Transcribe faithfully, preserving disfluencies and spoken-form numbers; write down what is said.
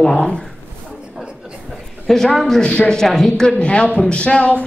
Long. His arms were stretched out. He couldn't help himself.